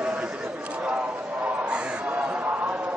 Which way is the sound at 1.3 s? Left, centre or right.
Right.